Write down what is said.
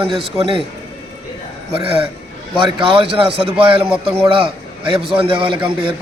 చేసుకొని మరి వారికి కావాల్సిన సదుపాయాలు మొత్తం కూడా అయ్యప్ప స్వామి దేవాలయ కమిటీ ఏర్పాటు.